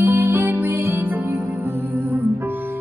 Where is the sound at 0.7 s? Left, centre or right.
Right.